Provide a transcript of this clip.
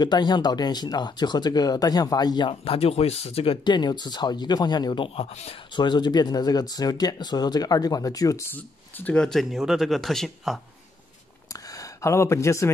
单向导电性啊，就和这个单向阀一样，它就会使这个电流只朝一个方向流动啊，所以说就变成了这个直流电。所以说这个二极管它具有这个整流的这个特性啊。好，那么本节视频。